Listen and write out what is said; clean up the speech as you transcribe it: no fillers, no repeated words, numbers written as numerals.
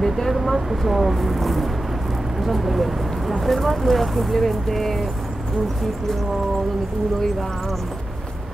De termas que son tremendas. Las termas no era simplemente un sitio donde uno iba.